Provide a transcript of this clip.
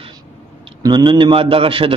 نو نن ما دغه شی.